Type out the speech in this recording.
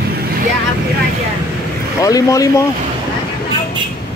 Ya, Alfira ya. Oh, limo limo.